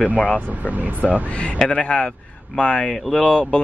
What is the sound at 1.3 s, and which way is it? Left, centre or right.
Speech, left.